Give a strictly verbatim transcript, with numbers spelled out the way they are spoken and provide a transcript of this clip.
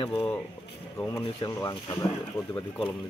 Bo government news channel ang sajak protibadi kolom.